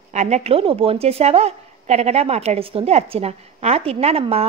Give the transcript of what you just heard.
అన్నట్లు నువ్వు భోంచేశావా? గడగడా మాట్లాడిస్తుంది అర్చన. ఆ తిన్నానమ్మా.